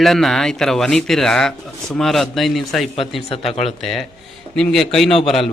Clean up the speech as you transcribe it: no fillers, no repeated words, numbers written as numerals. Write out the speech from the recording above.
ಎಳ್ಳನ್ನು ಈ ಥರ ಒನಿತೀರ, ಸುಮಾರು 15 ನಿಮಿಷ 20 ನಿಮಿಷ ತಗೊಳುತ್ತೆ. ನಿಮಗೆ ಕೈ ನೋವು ಬರಲ್ವಾ?